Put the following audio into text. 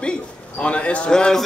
Beat. On an instrumental.